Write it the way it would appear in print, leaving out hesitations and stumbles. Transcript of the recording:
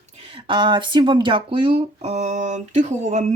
Всім вам дякую, тихого вам.